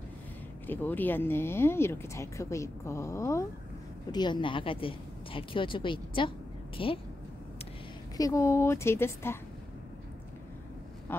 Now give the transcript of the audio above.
그리고 우리 언니 이렇게 잘 크고 있고, 우리 언니 아가들 잘 키워주고 있죠. 이렇게. 그리고 제이드스타.